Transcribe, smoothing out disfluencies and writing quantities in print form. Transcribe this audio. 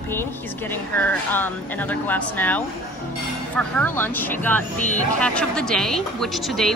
He's getting her another glass now. For her lunch, she got the catch of the day, which today